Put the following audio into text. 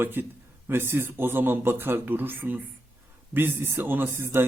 Vakit ve siz o zaman bakar durursunuz. Biz ise ona sizden